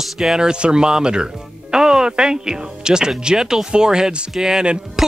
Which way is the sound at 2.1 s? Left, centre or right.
Centre.